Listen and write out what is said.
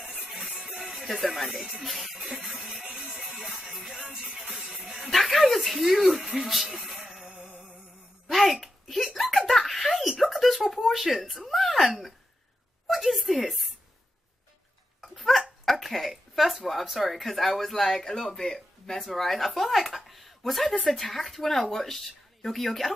Just don't mind me. That guy is huge. Like, look at that height. Look at those proportions. Man, what is this? But, okay, first of all, I'm sorry, because I was like a little bit mesmerized. I feel like, was I this attacked when I watched Yogi Yogi? I don't